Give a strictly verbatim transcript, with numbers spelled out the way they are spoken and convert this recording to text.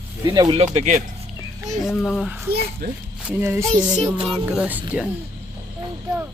Then I will lock the gate. Yung mga, inalis nila yung mga grass dyan.